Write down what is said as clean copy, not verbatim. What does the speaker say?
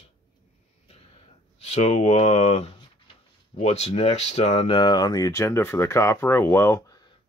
So, what's next on the agenda for the Copra? Well,